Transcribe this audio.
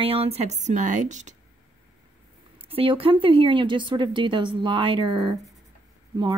Crayons have smudged. So you'll come through here and you'll just sort of do those lighter marks.